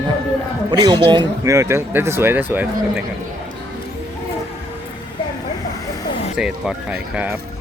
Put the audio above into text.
วันนี้อุโมงค์เนี่ยจะสวยจะสวยแบบนี้ครับ เศษปลอดภัยครับ